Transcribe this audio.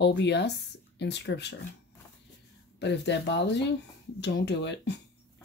OBS and scripture. But if that bothers you, don't do it.